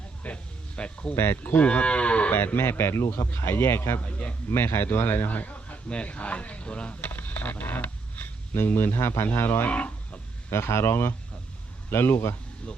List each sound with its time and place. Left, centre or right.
0.2 s a man's voice: left
0.8 s cattle: left
1.1 s speech: left
1.6 s cattle: left
2.3 s speech: left
4.0 s a man's voice: left
4.5 s a man's voice: left
7.0 s a sound: left
8.6 s speech: left
9.6 s speech: left
10.7 s speech: left